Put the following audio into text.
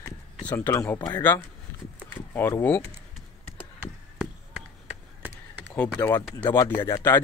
संतुलन हो पाएगा और वो खूब दबा दिया जाता है।